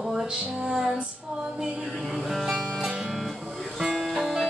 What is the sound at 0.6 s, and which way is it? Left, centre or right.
Music, centre.